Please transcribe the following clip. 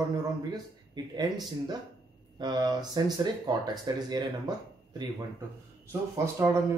Neuron because it ends in the sensory cortex, that is area number 312. So first order